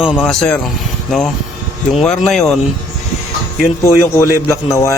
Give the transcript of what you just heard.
Mga sir, no? Yung wire na yon, yun po yung kulay black na wire.